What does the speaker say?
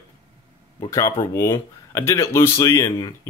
with copper wool. I did it loosely and,